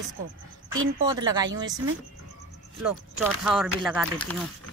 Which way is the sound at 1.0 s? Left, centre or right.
Centre.